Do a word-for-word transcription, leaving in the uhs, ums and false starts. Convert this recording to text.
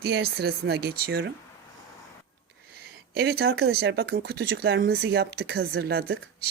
Diğer sırasına geçiyorum. Evet arkadaşlar, bakın kutucuklarımızı yaptık, hazırladık.